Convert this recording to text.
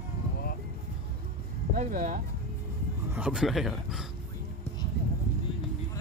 大丈夫？危ないよ。